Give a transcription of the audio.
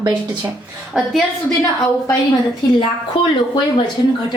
Best છે. અત્યાર સુધીના આ ઉપાયની મદદથી લાખો લોકોએ વજન ઘટાડ્યું.